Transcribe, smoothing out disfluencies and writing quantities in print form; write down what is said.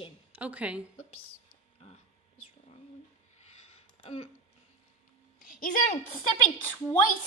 Okay. Oops. That's the wrong one. He's stepping twice.